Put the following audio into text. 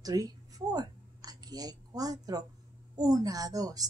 3, 4. Aquí hay 4. 1, 2,